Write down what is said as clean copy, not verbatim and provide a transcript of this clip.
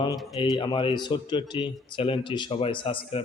এই আমার এই ছোট্ট একটি চ্যানেলটি সবাই সাবস্ক্রাইব।